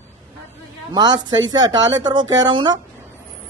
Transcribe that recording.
Mask सही से हटा ले, तेरे को कह रहा हूँ ना।